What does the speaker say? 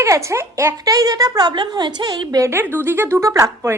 গেছে। একটাই যেটা প্রবলেম হয়েছে, এই বেডের দুদিকে দুটো প্লাগ পয়েন্ট।